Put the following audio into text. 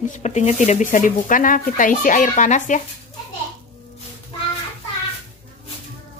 Ini sepertinya tidak bisa dibuka. Nah, kita isi air panas ya.